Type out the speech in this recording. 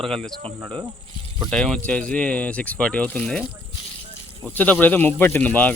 కూరగాయలు తెచ్చుకుంటున్నాడు. ఇప్పుడు టైం వచ్చేసి 6:40 అవుతుంది. వచ్చేటప్పుడు అయితే ముబ్బట్టింది బాగా.